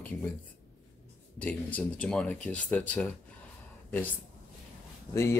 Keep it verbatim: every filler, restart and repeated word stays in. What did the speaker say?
With demons and the demonic is that uh, is the.